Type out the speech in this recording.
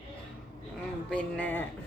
പിന്നെ.